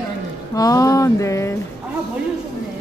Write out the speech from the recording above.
아, 네. 아, 멀리 오셨네.